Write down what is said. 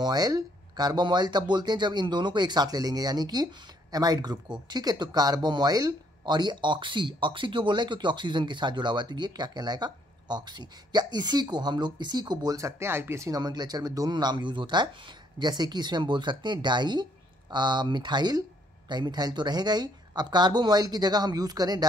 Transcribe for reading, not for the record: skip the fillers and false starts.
कार्बोमॉइल तब बोलते हैं जब इन दोनों को एक साथ ले लेंगे, यानी कि एमाइड ग्रुप को, ठीक है। तो कार्बोमॉइल और ये ऑक्सी, ऑक्सी क्यों बोल रहे हैं? क्योंकि ऑक्सीजन के साथ जुड़ा हुआ है, तो ये क्या कहलाएगा? ऑक्सी। या इसी को हम लोग इसी को बोल सकते हैं, आईपीएसी नॉमेनक्लेचर में दोनों नाम यूज होता है। जैसे कि इसमें हम बोल सकते हैं die methyl, die methyl तो रहेगा ही। अब कार्बोमॉइल की जगह हम यूज करें।